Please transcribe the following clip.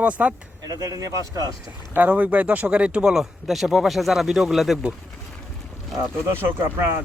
অবস্থাত? এটা নিয়ে 5টা। আর রফিক ভাই, দর্শকের একটু বলো, দেশে প্রবাসে যারা ভিডিওগুলো দেখবো। তো দর্শক, আপনারা।